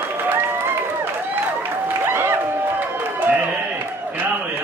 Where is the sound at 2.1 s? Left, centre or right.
Right.